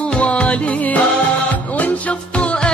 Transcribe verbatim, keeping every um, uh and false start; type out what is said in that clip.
عليه وإن شفته.